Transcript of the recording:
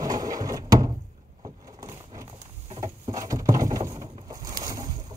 (no speech)